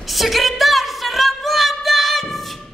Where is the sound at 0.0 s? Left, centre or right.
Centre.